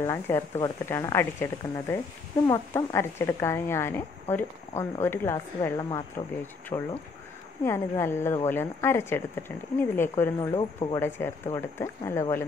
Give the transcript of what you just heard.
വെള്ളം ചേർത്ത് കൊടുത്തിട്ടാണ് അടിച്ചെടുക്കുന്നത്. ഇത് മൊത്തം അരച്ചെടുക്കാൻ ഞാൻ ഒരു ഗ്ലാസ് വെള്ളം മാത്രമേ ഉപയോഗിച്ചിട്ടുള്ളൂ. ഞാനിത് നല്ലതുപോലെ ഒന്ന് അരച്ചെടുത്തിട്ടുണ്ട്. ഇനി ഇതിലേക്ക് ഒരു നുള്ളു ഉപ്പ് കൂടെ ചേർത്ത് കൊടുത്ത് നല്ലതുപോലെ.